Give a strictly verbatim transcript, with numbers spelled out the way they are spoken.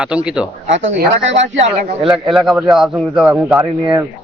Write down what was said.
আতঙ্কিত। এলাকাবাসী এলাকাবাসী আতঙ্কিত। এখন গাড়ি নিয়ে।